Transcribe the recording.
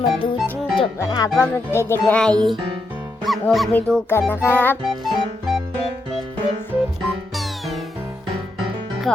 มาดูจิ้งจกนะครับว่ามันเป็นยังไง ลองไปดูกันนะครับ